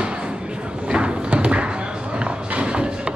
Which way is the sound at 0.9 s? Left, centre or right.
Right.